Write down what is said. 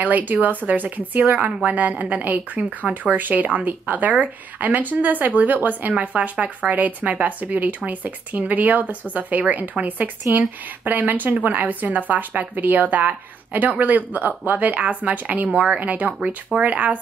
Highlight Duo. So there's a concealer on one end and then a cream contour shade on the other. I mentioned this, I believe it was in my Flashback Friday to my Best of Beauty 2016 video. This was a favorite in 2016, but I mentioned when I was doing the flashback video that I don't really love it as much anymore and I don't reach for it as